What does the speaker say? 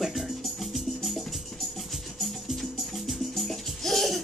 Quicker.